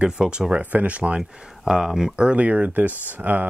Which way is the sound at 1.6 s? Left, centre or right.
Centre.